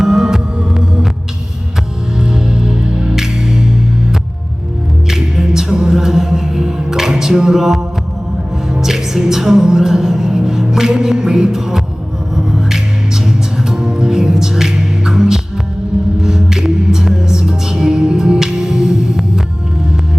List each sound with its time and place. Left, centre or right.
0.0 s music: centre
2.3 s music: centre
5.0 s music: centre